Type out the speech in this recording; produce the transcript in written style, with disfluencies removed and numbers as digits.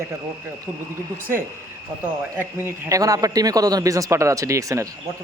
একটা রোড পূর্ব দিকে ঢুকছে, কত 1 মিনিট। এখন আপনার টিমে কতজন বিজনেস পার্টনার আছে ডিএক্সএন এর?